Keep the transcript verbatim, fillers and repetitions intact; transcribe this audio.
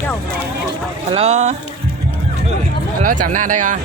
ฮัลโหล ฮัลโหลจำหน้าได้ก่อน